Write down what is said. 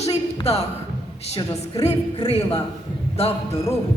Птах, що розкрив крила, дав дорогу.